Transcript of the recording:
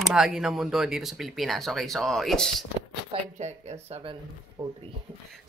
Bahagi ng mundo dito sa Pilipinas. Okay, so it's time check is 7:03.